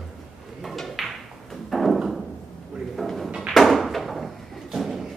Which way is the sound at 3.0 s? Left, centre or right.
Centre.